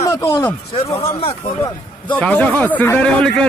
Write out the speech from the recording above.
O'g'lim. Shermuhammad polvon. Shahjahon, sirdaryoliklar.